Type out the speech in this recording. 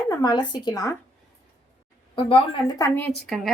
நம்ம அலசிக்கலாம். ஒரு பவுலில் வந்து தண்ணி வச்சுக்கோங்க.